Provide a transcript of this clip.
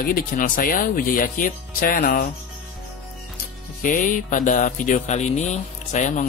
Lagi di channel saya, Wijaya Kid Channel. Oke, pada video kali ini saya mau